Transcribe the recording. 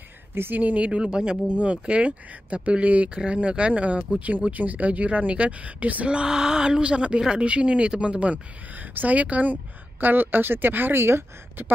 Di sini ni dulu banyak bunga, okey. Tapi oleh kerana kan kucing-kucing jiran ni kan, dia selalu sangat berak di sini ni, teman-teman. Saya kan kalau setiap hari ya.